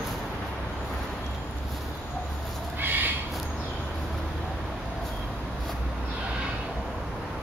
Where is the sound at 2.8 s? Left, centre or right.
Right.